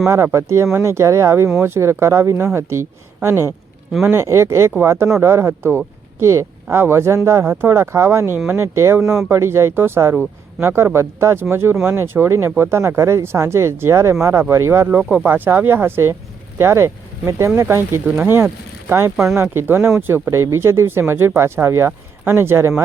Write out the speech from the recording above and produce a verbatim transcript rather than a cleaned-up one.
મારા પતિએ મને ક્યારેય આવી મોજ કરાવી ન હતી અને મને એક એક વાતનો ડર હતો કે આ વજનદાર હથોડા ખાવાની મને ટેવ ન પડી જાય તો સારું, નકર બધા જ મજૂર મને છોડીને પોતાના ઘરે. સાંજે જ્યારે મારા પરિવાર લોકો પાછા આવ્યા હશે ત્યારે મેં તેમને કંઈ કીધું નહીં, કાંઈ પણ ન કીધું અને હું ચૂપ રહી. બીજે દિવસે મજૂર પાછા આવ્યા અને જ્યારે.